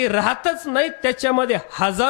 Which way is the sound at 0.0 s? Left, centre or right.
Centre.